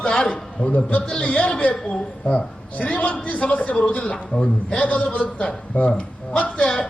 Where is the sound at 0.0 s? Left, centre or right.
Left.